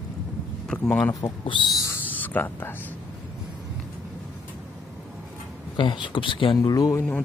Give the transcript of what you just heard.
Perkembangan fokus ke atas. Oke, cukup sekian dulu ini.